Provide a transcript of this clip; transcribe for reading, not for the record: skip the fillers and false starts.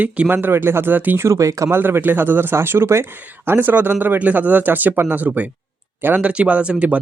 किमान दर भेटले 7300 रुपये, कमाल दर भेटले 7600 रुपये आणि सर्वात दर भेटले 7450 रुपये. त्यानंतरची बाजार समिती.